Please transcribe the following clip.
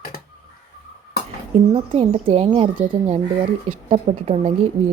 ഇന്നത്തെ എന്റെ തേങ്ങ അരച്ച് വെച്ച ഞണ്ട് കറി ഇഷ്ടപ്പെട്ടിട്ടുണ്ടെങ്കിൽ.